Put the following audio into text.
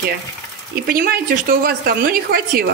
И понимаете, что у вас там, ну, не хватило.